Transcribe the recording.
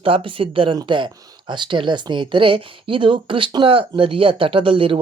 ಸ್ಥಾಪಿಸಿದ್ದರಂತೆ. ಅಷ್ಟೇ ಅಲ್ಲ ಸ್ನೇಹಿತರೆ, ಇದು ಕೃಷ್ಣ ನದಿಯ ತಟದಲ್ಲಿರುವ.